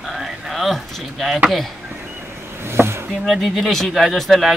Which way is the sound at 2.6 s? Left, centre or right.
Right.